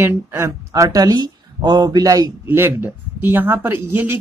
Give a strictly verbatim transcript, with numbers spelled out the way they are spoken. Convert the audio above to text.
अर्टली और बिलाई लेग्ड। तो यहाँ पर ये।